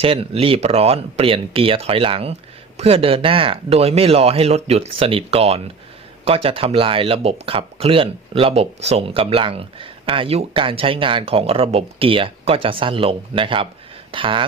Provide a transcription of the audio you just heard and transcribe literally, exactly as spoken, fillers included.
ช่น รีบร้อนเปลี่ยนเกียร์ถอยหลัง เพื่อเดินหน้าโดยไม่รอให้รถหยุดสนิทก่อน ก็จะทำลายระบบขับเคลื่อน ระบบส่งกำลัง อายุการใช้งานของระบบเกียร์ก็จะสั้นลงนะครับทาง